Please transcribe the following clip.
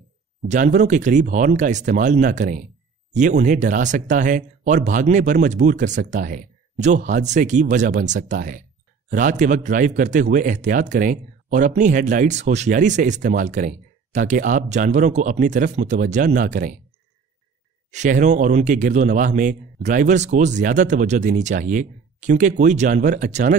जानवरों के करीब हॉर्न का इस्तेमाल न करें। ये उन्हें डरा सकता है और भागने पर मजबूर कर सकता है, जो हादसे की वजह बन सकता है। रात के वक्त ड्राइव करते हुए एहतियात करें और अपनी हेडलाइट्स होशियारी से इस्तेमाल करें ताकि आप जानवरों को अपनी तरफ मुतवज्जा ना करें। शहरों और उनके गिर्दो नवाह में ड्राइवर्स को ज़्यादा तवज्जो देनी चाहिए, क्योंकि कोई जानवर अचानक।